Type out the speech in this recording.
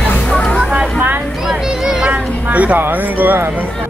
여기 다 아는 거야, 아는.